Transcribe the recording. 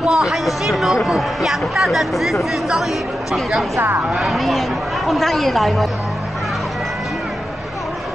我含辛茹苦养大的侄子，终于。啥？我毋知伊会来无。